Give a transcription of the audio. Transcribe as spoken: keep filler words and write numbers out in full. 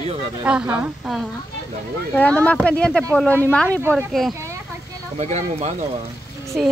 Ajá, ajá. Pero ando más pendiente por lo de mi mami porque... Como es gran humano, va. Sí.